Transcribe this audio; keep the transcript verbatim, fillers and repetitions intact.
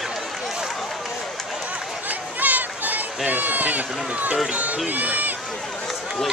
Pass intended for number thirty-two.